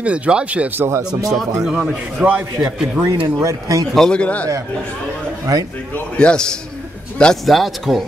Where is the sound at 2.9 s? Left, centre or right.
Right.